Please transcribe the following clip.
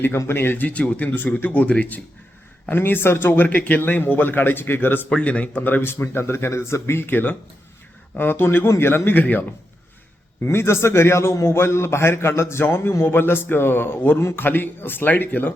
पहिली कंपनी LGची होती आणि दुसरी होती गोदरेजची. आणि मी सर्च वगैरे काही केलं नाही, मोबाईल काढायची काही गरज पडली नाही. 15-20 मिनिटांनंतर त्याने त्याचं बिल केलं, तो निघून गेला आणि मी घरी आलो. मी जसं घरी आलो, मोबाईल बाहेर काढला, जेव्हा मी मोबाईलला वरून खाली स्लाईड केलं.